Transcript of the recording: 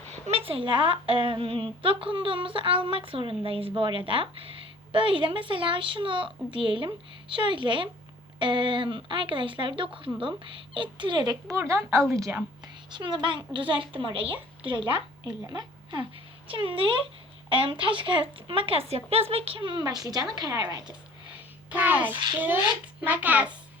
Mesela dokunduğumuzu almak zorundayız bu arada. Böyle mesela şunu diyelim. Şöyle arkadaşlar dokundum. İttirerek buradan alacağım. Şimdi ben düzelttim orayı. Dur Ela, elleme. Heh. Şimdi taş kağıt makas yapacağız ve kimin başlayacağına karar vereceğiz. Taş, kağıt, makas.